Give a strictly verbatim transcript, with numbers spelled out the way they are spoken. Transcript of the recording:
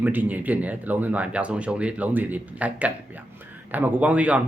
မတည်ငြိမ်ဖြစ်နေတလုံးသွင်းသွားရင်ပြဆုံးရှုံးသေးတလုံးသေးသေးလိုက်ကတ်တယ်ဗျာ။ဒါမှကိုပေါင်းစည်းက